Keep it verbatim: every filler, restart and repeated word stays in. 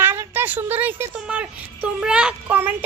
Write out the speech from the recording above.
কারটা সুন্দর হয়েছে তোমার, তোমরা কমেন্ট।